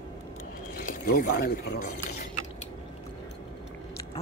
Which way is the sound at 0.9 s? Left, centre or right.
Left.